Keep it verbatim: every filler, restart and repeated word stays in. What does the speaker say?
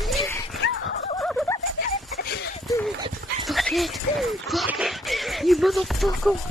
Fuck it. Fuck it. You motherfucker.